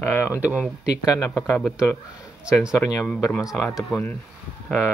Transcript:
Untuk membuktikan apakah betul sensornya bermasalah ataupun